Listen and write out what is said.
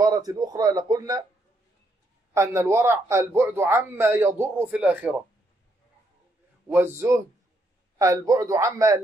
أخرى لقلنا أن الورع البعد عما يضر في الآخرة، والزهد البعد عما.